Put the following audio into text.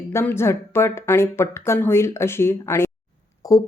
एकदम झटपट आणि पटकन होईल अशी आणि खूप.